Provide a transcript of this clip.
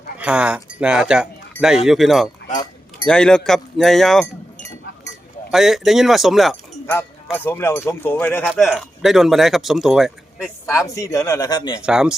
5น่าจะได้อยู่พี่น้อง ครับ ใหญ่เลิกครับใหญ่ยาวไอ้ได้ยินว่าสมแล้ว ครับผสมแล้วผสมโตไว้นะครับเด้อ ได้โดนบันไดครับสมตัวไว้ ได้3-4 เดือนแล้วล่ะครับเนี่ย 3